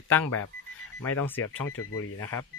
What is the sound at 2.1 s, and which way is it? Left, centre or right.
Speech, centre.